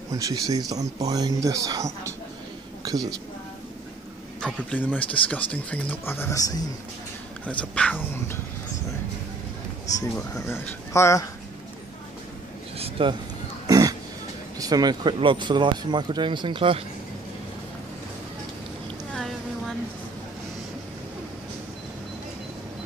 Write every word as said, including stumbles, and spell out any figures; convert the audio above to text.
When she sees that I'm buying this hat, because it's probably the most disgusting thing in the I've ever seen, and it's a pound. So, see what her reaction. Hiya. Just uh, just filming a quick vlog for the life of Michael James Sinclair. Hi everyone.